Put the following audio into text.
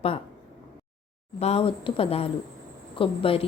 ప. బావొత్తు పదాలు: కొబ్బరి.